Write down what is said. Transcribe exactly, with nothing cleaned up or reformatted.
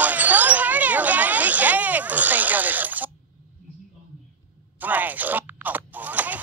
Don't hurt him, Dad. Make me gag to think of it. Come on, come on.